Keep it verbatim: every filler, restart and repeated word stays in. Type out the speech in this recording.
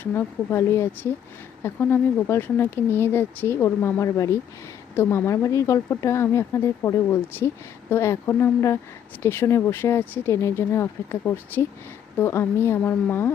সোনা খুব ভালোই আছি। এখন আমি গোপাল সোনাকে নিয়ে যাচ্ছি ওর মামার বাড়ি। তো মামার বাড়ির গল্পটা আমি আপনাদের পরে বলছি। তো এখন আমরা স্টেশনে বসে আছি, ট্রেনের জন্য অপেক্ষা করছি। তো আমি, আমার মা।